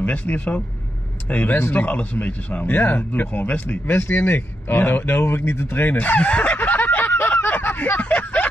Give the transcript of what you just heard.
Wesley of zo. Hey, jullie doen toch alles een beetje samen. Ja. Dus doe gewoon Wesley. Wesley en ik. Oh, Ja. daar hoef ik niet te trainen.